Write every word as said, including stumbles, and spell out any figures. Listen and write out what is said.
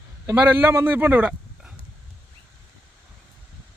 ഇവന്മാരെല്ലാം വന്ന് നിൽപ്പുണ്ട് ഇവിടെ.